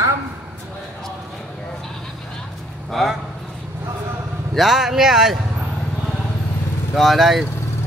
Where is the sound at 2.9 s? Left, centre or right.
Centre.